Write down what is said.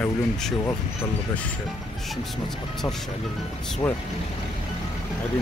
نحاولوا نمشيو في الظل باش الشمس ما تاثرش على التصوير. هذه.